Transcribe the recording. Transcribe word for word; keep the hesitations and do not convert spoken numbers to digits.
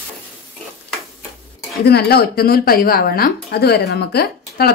ഇത് നല്ല ഒറ്റനൂൽ പരിവാവണം. അതുവരെ നമുക്ക് തിള